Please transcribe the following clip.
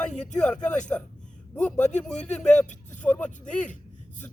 Yetiyor arkadaşlar. Bu bodybuilding veya fitness formatı değil.